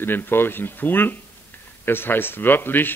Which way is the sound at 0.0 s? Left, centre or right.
Left.